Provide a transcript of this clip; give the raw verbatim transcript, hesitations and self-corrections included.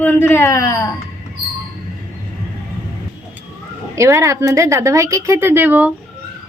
বন্ধুরা, এবার আপনাদের দাদাভাইকে খেতে দেব।